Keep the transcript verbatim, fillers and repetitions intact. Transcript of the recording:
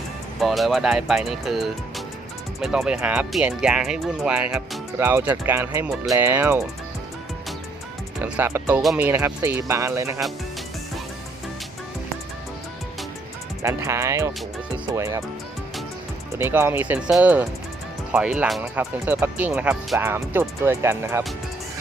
บอกเลยว่าได้ไปนี่คือ ไม่ต้องไปหาเปลี่ยนยางให้วุ่นวายครับ เราจัดการให้หมดแล้ว กันสาดประตูก็มีนะครับสี่บานเลยนะครับ ด้านท้ายโอ้โหสวยๆครับ ตัวนี้ก็มีเซ็นเซอร์ ถอยหลังนะครับ เซ็นเซอร์ parking นะครับสามจุดด้วยกันนะครับ